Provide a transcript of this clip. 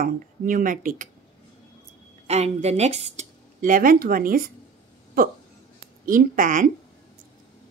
Pneumatic. And the next 11th one is P in pan.